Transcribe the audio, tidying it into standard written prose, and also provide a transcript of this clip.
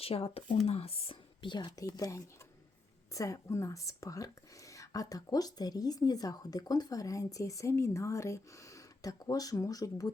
Чат у нас п'ятий день. Це у нас парк, а також це різні заходи, конференції, семінари. Також можуть бути.